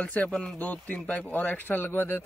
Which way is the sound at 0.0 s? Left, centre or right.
Left.